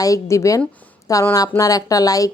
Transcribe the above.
Like দিবেন, কারণ আপনার একটা লাইক।